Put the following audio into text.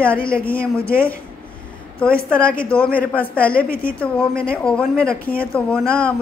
प्यारी लगी हैं मुझे। तो इस तरह की दो मेरे पास पहले भी थी, तो वो मैंने ओवन में रखी हैं, तो वो ना।